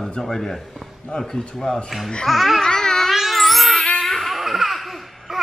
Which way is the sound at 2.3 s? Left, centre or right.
Centre.